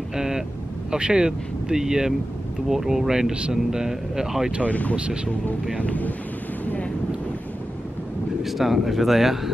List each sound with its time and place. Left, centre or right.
0.1 s speech: centre
4.6 s speech: left
4.9 s speech: right
5.8 s thunder: left
6.6 s wind noise: left
8.4 s speech: centre